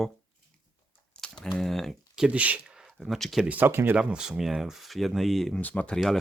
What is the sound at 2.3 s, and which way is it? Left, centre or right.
Speech, right.